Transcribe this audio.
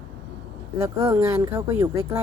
แล้วก็งานเขาก็อยู่ใกล้ๆ